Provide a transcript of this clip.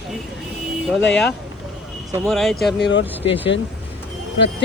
चला या, समोर आहे चर्नी रोड स्टेशन. प्रत्येक.